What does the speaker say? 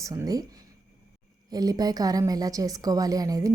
ఉంది. ఎల్లిపాయ కారం ఎలా చేసుకోవాలి అనేది.